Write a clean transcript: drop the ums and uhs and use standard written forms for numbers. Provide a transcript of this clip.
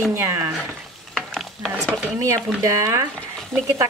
Nah, seperti ini ya Bunda. Ini kita